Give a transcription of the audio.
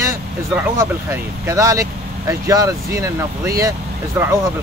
ازرعوها بالخريف، كذلك أشجار الزينة النفضية ازرعوها.